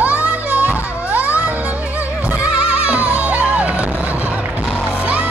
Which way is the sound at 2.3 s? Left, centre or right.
Right.